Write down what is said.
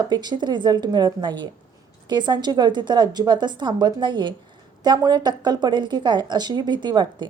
अपेक्षित रिझल्ट मिळत नाही आहे. केसांची गळती तर अजिबातच थांबत नाही आहे, त्यामुळे टक्कल पडेल की काय अशीही भीती वाटते.